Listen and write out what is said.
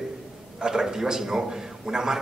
atractiva, sino una marca.